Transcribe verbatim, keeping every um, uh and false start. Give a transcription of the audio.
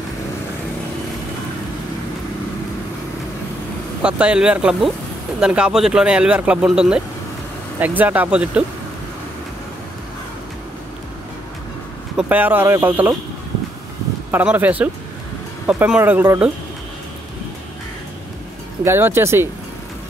కొత్త LVR club, దానికి ఆపోజిట్లోనే LVR club ఉంటుంది, ఎగ్జాక్ట్ ఆపోజిట్. ముప్పై ఆరు అరవై కొలతలు, పడమర ఫేసు, ముప్పై మూడు అడుగుల రోడ్డు. గజం వచ్చేసి.